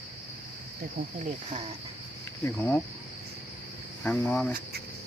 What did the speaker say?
เลข 6 หรือเลข 5 เลข 6 หางงอไหม